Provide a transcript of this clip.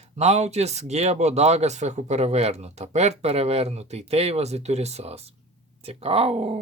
Наутіс, Гебо, Дагас, Феху перевернута, Перт перевернутий, Тейваз і Турісас. Цікаво.